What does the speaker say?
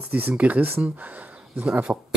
Die sind gerissen, die sind einfach.